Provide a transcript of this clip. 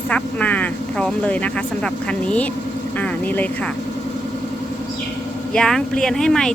ซับมาพร้อมเลยนะคะสำหรับคันนี้ นี่เลยค่ะ ยางเปลี่ยนให้ใหม่